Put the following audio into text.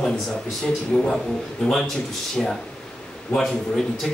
Is appreciating your work or they want you to share what you've already taken.